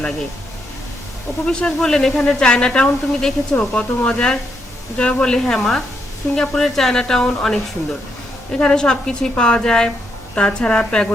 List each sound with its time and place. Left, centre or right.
1.5 s speech: centre